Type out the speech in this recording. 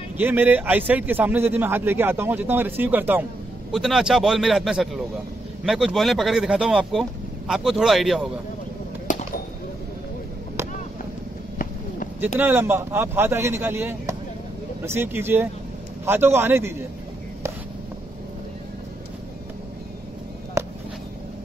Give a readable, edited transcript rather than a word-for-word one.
ये मेरे आईसाइट के सामने से यदि मैं हाथ लेके आता हूँ, जितना मैं रिसीव करता हूँ उतना अच्छा बॉल मेरे हाथ में सेटल होगा। मैं कुछ बॉलें पकड़ के दिखाता हूँ आपको, आपको थोड़ा आइडिया होगा। जितना लंबा आप हाथ आगे निकालिए, रिसीव कीजिए, हाथों को आने दीजिए।